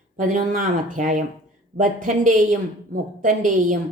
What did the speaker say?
11-ാം അധ്യായം. ബദ്ധന്റെയും മുക്തന്റെയും.